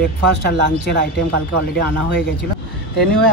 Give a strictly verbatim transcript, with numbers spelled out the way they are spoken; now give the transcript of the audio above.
Breakfast আর লাঞ্চের item কালকে already আনা হয়ে গেছিলো। তো এনিওয়ে।